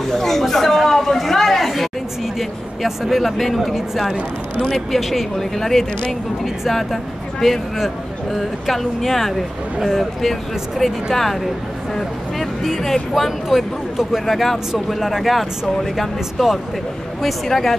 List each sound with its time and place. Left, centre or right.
0.0 s a sound: centre
2.3 s speech: centre
4.6 s speech: left
4.9 s speech: centre